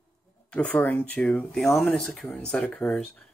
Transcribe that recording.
Referring to the ominous occurrence that occurs.